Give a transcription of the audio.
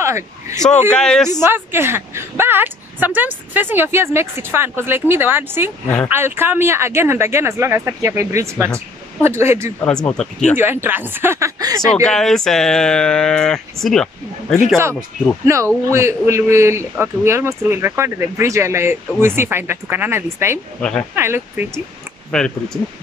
So guys, Be more scared. But sometimes facing your fears makes it fun. Because like me, the word thing, I'll come here again and again as long as I keep a bridge. But what do I do? Lazima utapitia. In your entrance. So guys, si ndio? I think you're almost through. No, we will okay, we almost through. We'll record the bridge while we see if I tukanana this time. I look pretty. Very pretty.